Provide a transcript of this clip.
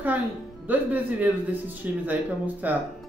Dois brasileiros desses times aí para mostrar.